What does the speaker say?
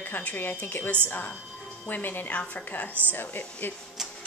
Country. I think it was women in Africa. So it